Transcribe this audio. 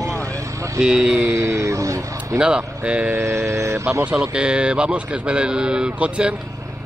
Y nada, vamos a lo que vamos, que es ver el coche.